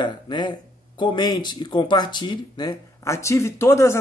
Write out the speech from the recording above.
Né? Comente e compartilhe, né? Ative todas